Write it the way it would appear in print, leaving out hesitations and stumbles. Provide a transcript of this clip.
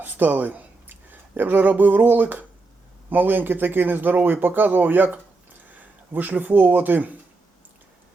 Стали. Я вже робив ролик, маленький такий нездоровий, показував, як вишліфовувати.